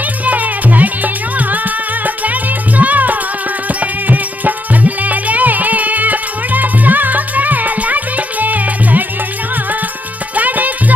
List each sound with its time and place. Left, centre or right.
0.2 s music: right
10.3 s music: right